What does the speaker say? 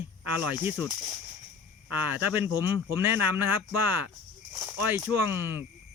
อร่อยที่สุด ถ้าเป็นผมแนะนำนะครับว่า อ้อยช่วง